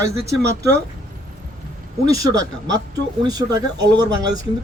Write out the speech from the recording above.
Price দিচ্ছি মাত্র 1900 টাকা, মাত্র 1900 টাকা অল ওভার বাংলাদেশ কিন্তু।